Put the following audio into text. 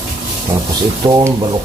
Tapos ito, balok.